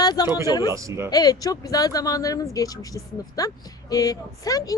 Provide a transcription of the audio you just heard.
Çok güzel oluyor aslında. Evet, çok güzel zamanlarımız geçmişti sınıfta. Sen